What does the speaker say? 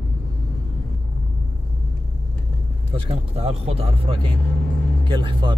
فاش كنقطع الخوت عرف راه كاين الحفار.